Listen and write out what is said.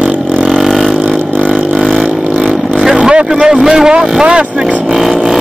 Get rocking those new white plastics.